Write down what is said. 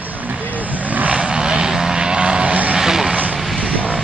Come on.